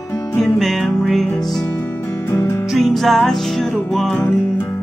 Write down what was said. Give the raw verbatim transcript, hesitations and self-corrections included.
In memories, dreams I should have won.